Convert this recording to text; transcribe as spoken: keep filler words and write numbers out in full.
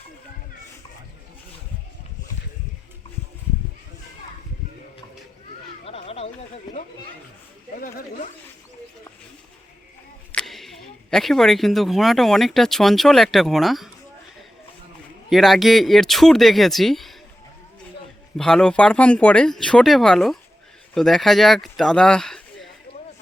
একেবারে কিন্তু ঘোড়াটা অনেকটা চঞ্চল একটা ঘোড়া। এর আগে এর ছুট দেখেছি, ভালো পারফর্ম করে, ছোটে ভালো। তো দেখা যাক দাদা।